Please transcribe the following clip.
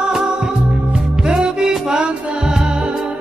Tepi pantai.